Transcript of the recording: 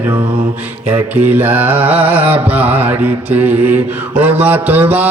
একলা বাড়িতে? ও মা তোমার।